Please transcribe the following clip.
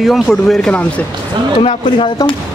Hariom footwear के नाम से। तो मैं आपको दिखा देता हूँ।